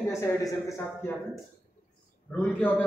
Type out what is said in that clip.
जैसे एडिशन के साथ किया आपने। रूल क्या होता है?